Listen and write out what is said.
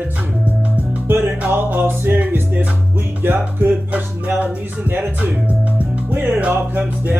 Attitude. But in all seriousness, we got good personalities and attitude. When it all comes down.